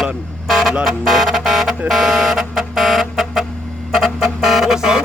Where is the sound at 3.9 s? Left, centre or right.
Centre.